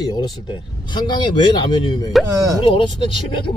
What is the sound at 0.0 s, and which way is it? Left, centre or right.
A man's voice, centre.